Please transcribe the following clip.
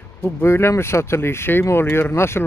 Bu böyle mi satılıyor, şey mi oluyor, nasıl?